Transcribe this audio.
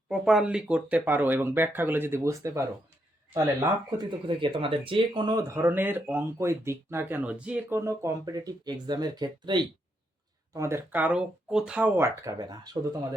Properly করতে পারো এবং ব্যাখ্যাগুলো যদি বুঝতে পারো, তাহলে লাভ ক্ষতি থেকে তোমাদের যে কোনো ধরনের অঙ্কই দিক না কেন, যে কোনো কম্পিটিটিভ এক্সামের ক্ষেত্রেই তোমাদের কারো কোথাও আটকাবে না, শুধু তোমাদের।